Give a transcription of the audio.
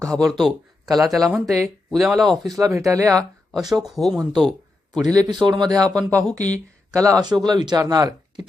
घाबरतो. कला त्याला म्हणते, उद्या मला ऑफिसला भेटायला या. अशोक हो म्हणतो. पुढील एपिसोडमध्ये आपण पाहू की कला अशोकला विचारणार की.